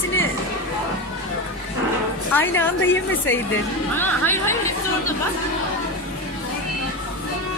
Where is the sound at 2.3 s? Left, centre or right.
Centre.